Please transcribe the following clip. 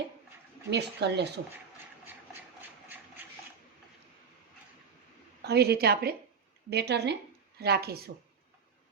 Mix કરી લેશું. આવી રીતે આપણે બેટરને રાખીશું.